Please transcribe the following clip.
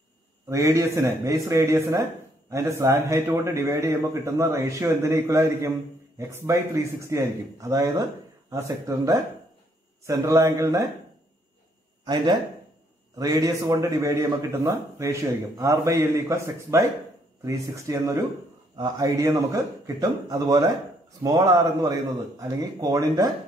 റേഡിയസിനെ, base റേഡിയസിനെ അതിന്റെ slant height കൊണ്ട് divide ചെയ്യുമ്പോൾ കിട്ടുന്ന റേഷ്യോ എന്തിന് ഈക്വൽ ആയിരിക്കും? X by 360 ആയിരിക്കും. അതായത് ആ സെക്ടറിന്റെ സെൻട്രൽ ആംഗിളിനെ അതിന്റെ റേഡിയസ് കൊണ്ട് ഡിവൈഡ് ചെയ്യുമ്പോൾ കിട്ടുന്ന റേഷ്യോ ആയിരിക്കും. R by L equals X by 360 എന്നൊരു ഐഡിയ നമുക്ക് കിട്ടും. അതുപോലെ സ്മോൾ ആർ എന്ന് പറയുന്നത് അല്ലെങ്കിൽ കോണിന്റെ